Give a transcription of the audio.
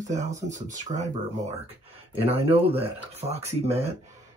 2,000 subscriber mark. And I know that Foxy Matt